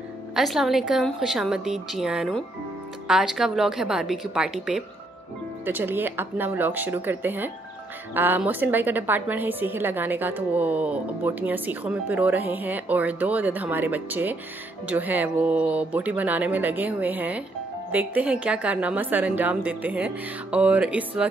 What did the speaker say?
अस्सलाम वालेकुम, खुशामदीद जियानू। आज का व्लॉग है बारबेक्यू पार्टी पे, तो चलिए अपना व्लॉग शुरू करते हैं। मोहसिन भाई का डिपार्टमेंट है सीखें लगाने का, तो वो बोटियाँ सीखों में पिरो रहे हैं और दो अदद हमारे बच्चे जो हैं वो बोटी बनाने में लगे हुए हैं। देखते हैं क्या कारनामा सर अंजाम देते हैं। और इस वक्त।